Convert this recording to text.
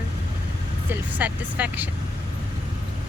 Self satisfaction.